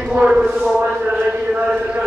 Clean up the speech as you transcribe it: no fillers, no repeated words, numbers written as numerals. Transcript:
Працював майстер.